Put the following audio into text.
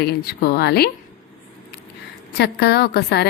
మరిగించుకోవాలి. చక్కగా ఒకసారి.